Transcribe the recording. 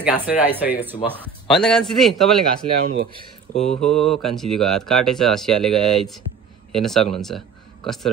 घाँस लिएर आइसकेको छु म। होइन कान्छी, तपाईँले घाँस लिएर आउनुभयो। ओहो, कान्छीदीको हात काटेछ हँसियाले गाइज, हेर्न सक्नुहुन्छ कस्तो।